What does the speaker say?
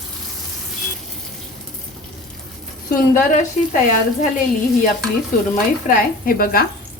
सुंदर अशी तयार झालेली ही आपली सुरमई फ्राय. हे बघा.